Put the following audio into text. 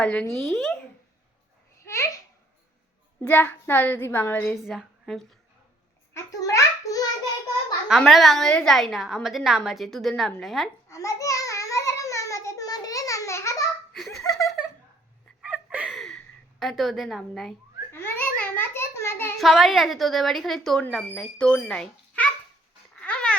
বলনি। যা তাহলে তুই বাংলাদেশ যা। আর তোমরা তোমাদের আমরা বাংলাদেশ যাই না, আমাদের নাম আছে, তোদের নাম নাই। হ্যাঁ, আমাদের নাম আছে, তোমাদের নাম নাই। হ্যাঁ। তোদের নাম নাই। আমাদের নাম আছে, তোমাদের সবারই আছে, তোদের বাড়ি খালি তোর নাম নাই, তোর নাই। আমার।